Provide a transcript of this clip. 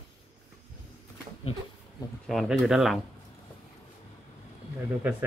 วงจรก็อยู่ด้านหลัง เดี๋ยวดูกระแส